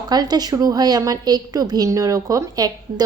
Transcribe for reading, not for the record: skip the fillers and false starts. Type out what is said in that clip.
সকালটা শুরু হয় আমার একটু ভিন্ন রকম, একদম।